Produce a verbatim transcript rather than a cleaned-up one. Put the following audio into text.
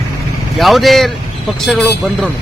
ಯಾವುದೇ ಪಕ್ಷಗಳು ಬಂದ್ರು.